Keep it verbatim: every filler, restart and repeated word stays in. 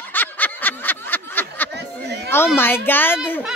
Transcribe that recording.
Oh my God.